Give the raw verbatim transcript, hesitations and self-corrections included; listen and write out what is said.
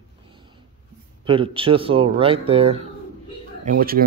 Put a chisel right there, and what you're gonna